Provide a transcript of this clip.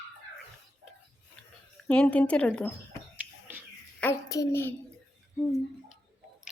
ಏನು ತಿಂತಿರೋದು? ಅರ್ಜುನ.